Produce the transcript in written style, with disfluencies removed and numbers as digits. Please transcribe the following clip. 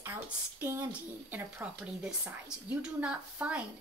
Outstanding in a property this size. You do not find